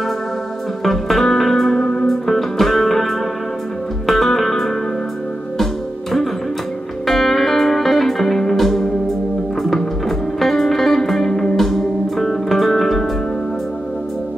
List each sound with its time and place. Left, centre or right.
0.8 s music: centre
7.1 s music: centre